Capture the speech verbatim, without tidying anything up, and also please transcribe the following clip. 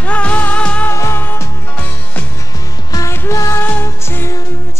I'd love to.